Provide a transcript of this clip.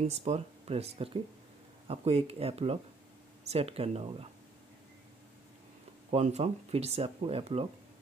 पर प्रेस करके आपको एक app lock set करना होगा। कॉन्फर्म, फिर से आपको ऐप लॉक।